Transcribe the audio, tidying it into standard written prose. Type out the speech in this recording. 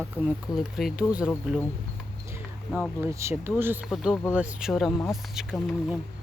Коли прийду, зроблю на обличчя. Дуже сподобалась вчора масочка мені.